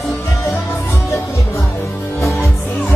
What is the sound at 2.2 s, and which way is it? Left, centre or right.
Music, left.